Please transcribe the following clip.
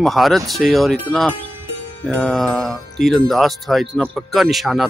महारत से और इतना तीरंदाज था, इतना पक्का निशाना।